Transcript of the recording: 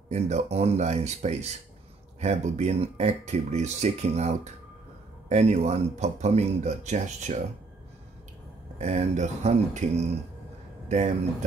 In the online space have been actively seeking out anyone performing the gesture and hunting them.